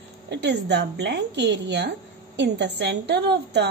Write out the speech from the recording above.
It is the blank area in the center of the